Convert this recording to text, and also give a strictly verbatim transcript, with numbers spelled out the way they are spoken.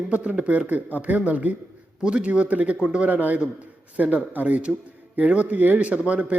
എൺപത്തിരണ്ട് പേർക്ക് അഭയം നൽകി പുതുജീവിതത്തിലേക്ക് കൊണ്ടുവരാനായതും സെന്റർ അറിയിച്ചു. എഴുപത്തിയേഴ് ശതമാനം പേർ.